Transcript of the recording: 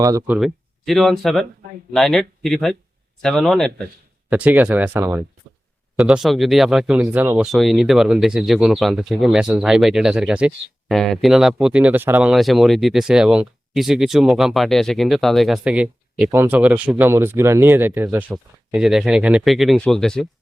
যোগাযোগ করবে। 01798357185। তো ঠিক আছে ভাই, আসসালামু আলাইকুম। তো দর্শক, যদি আপনারা কেউ নিতে চান অবশ্যই নিতে পারবেন দেশের যে কোনো প্রান্ত থেকে মেসেজ ভাই ভাই ট্রেডার্সের কাছে। তিনারা প্রতিনিয়ত সারা বাংলাদেশে মরিচ দিতেছে এবং কিছু কিছু মোকাম পার্টি আছে কিন্তু তাদের কাছ থেকে এই পঞ্চগড়ের শুকনা মরিচগুলো নিয়ে যাইতেছে। দর্শক, এই যে দেখেন এখানে প্যাকেটিং চলতেছে।